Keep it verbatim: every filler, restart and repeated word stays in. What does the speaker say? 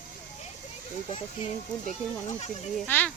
এই দেখো, swimming pool দেখেই মনে হচ্ছে গিয়ে। হ্যাঁ।